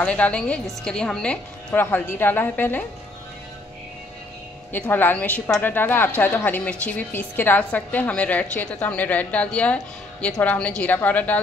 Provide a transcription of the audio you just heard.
डालेंगे, जिसके लिए हमने थोड़ा हल्दी डाला है पहले, ये थोड़ा लाल मिर्ची पाउडर डाला। आप चाहे तो हरी मिर्ची भी पीस के डाल सकते हैं, हमें रेड चाहिए था तो हमने रेड डाल दिया है। ये थोड़ा हमने जीरा पाउडर डाल।